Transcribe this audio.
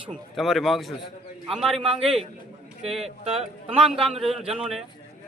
તમારી માંગ શું છે? અમારી માંગ એ કે તમામ ગામજનોને.